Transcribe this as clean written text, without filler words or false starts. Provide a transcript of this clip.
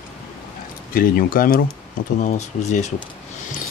Переднюю камеру. Вот она у нас вот здесь вот.